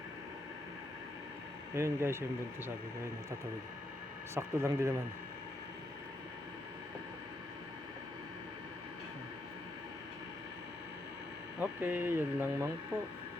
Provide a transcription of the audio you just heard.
Ayun guys, yung bunto sabi ko, ayun, natatawid. Sakto lang din naman. Okay, yan lang mang po.